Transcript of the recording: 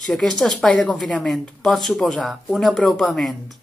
Si aquest espai de confinament pot suposar un apropament.